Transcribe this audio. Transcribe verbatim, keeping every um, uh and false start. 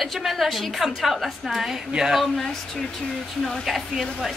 Jamila, she camped out last night with Yeah. the homeless to, to, to you know, get a feel of what it's